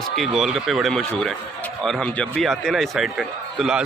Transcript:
इसके गोलगप्पे बड़े मशहूर हैं और हम जब भी आते हैं ना इस साइड पे तो।